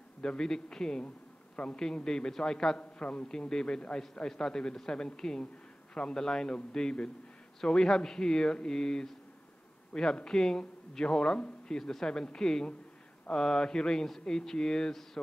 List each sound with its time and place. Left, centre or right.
0.2 s a man's voice: centre